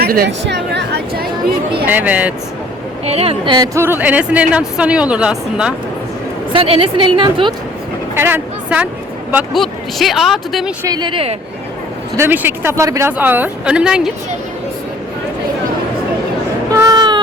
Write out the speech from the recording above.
Dilerim. Arkadaşlar, bura acayip büyük bir yer. Evet. Eren, Tuğrul Enes'in elinden tutsan iyi olurdu aslında. Sen Enes'in elinden tut. Eren sen bak bu şey, Tudem'in şeyleri. Tudem'in şey kitapları biraz ağır. Önümden git. Aa,